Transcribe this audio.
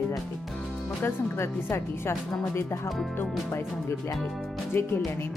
जाते. मकर संक्रांतीसाठी शास्त्रामध्ये 10 उत्तम उपाय सांगितले आहेत, जे केल्याने.